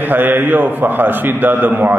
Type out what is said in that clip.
حیایي او فحاشي دا د.